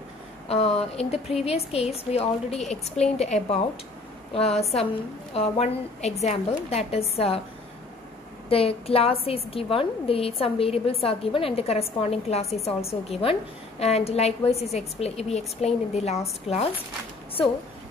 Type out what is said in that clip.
In the previous case, we already explained about one example, that is the class is given, the some variables are given and the corresponding class is also given, and likewise is we explained in the last class. So